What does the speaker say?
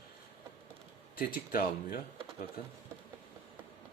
Tetik de almıyor. Bakın.